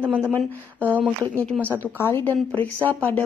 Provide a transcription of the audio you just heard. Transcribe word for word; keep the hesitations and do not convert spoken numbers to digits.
Teman-teman e, mengkliknya cuma satu kali dan periksa pada.